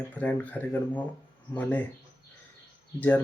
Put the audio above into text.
Friend, ખરેખરમાં મને જ્યારે.